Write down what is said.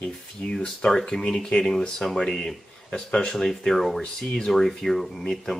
If you start communicating with somebody, especially if they're overseas or if you meet them